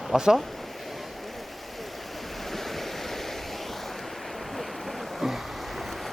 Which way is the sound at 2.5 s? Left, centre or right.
Centre.